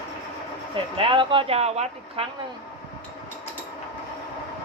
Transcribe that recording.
เสร็จแล้วเราก็จะวัดอีกครั้งหนึ่ง